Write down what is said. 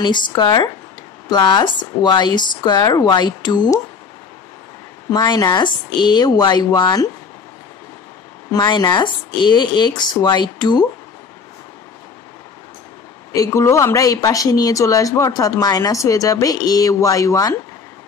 Square plus y square y two minus a y one minus a x y two, এগুলো আমরা এই পাশে নিয়ে চলে আসবো, অর্থাৎ মাইনাস হয়ে যাবে A Y one.